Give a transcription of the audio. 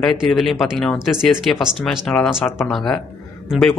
2020லையும் பார்த்தீங்கன்னா வந்து CSK first match நல்லா தான் ஸ்டார்ட் பண்ணாங்க. மும்பை.